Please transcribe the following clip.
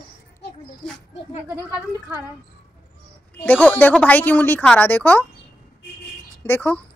देखो देखो देखो, देखो भाई की उंगली खा रहा, देखो देखो।